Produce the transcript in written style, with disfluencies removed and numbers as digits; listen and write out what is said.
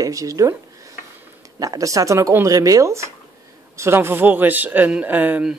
Eventjes doen. Nou, dat staat dan ook onder in beeld. Als we dan vervolgens een